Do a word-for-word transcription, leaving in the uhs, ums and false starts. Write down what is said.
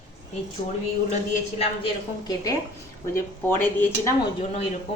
এই চর্বিগুলো দিয়েছিলাম যে এরকম কেটে, ওই যে পরে দিয়েছিলাম, ওই জন্য এরকম।